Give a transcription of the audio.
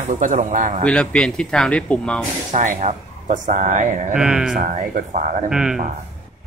ปุ๊บก็จะลงล่างแล้ว เวลาเปลี่ยนทิศทางด้วยปุ่มเมาส์ ใช่ครับ กดซ้ายเห็นไหมก็จะหมุนซ้าย กดขวาก็จะหมุนขวา